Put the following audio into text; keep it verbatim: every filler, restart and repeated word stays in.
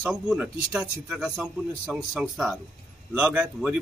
सम्पूर्ण टिस्टा क्षेत्रका सम्पूर्ण सङ्घ संस्थाहरू लगायत वरि।